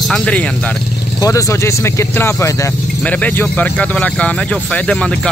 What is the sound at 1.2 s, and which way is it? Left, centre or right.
Speech, left.